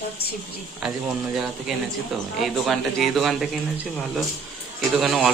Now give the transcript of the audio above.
আজকে অন্য জায়গা থেকে এনেছি তো, এই দোকানটা যেই দোকান থেকে এনেছি ভালো, এই দোকানে।